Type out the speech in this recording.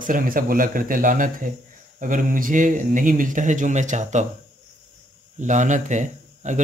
अक्सर हमेशा बोला करते हैं, लानत है अगर मुझे नहीं मिलता है जो मैं चाहता हूँ, लानत है अगर।